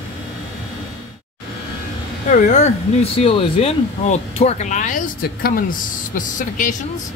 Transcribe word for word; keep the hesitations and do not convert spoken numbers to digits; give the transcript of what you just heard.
There we are. New seal is in, all torquealized to Cummins specifications.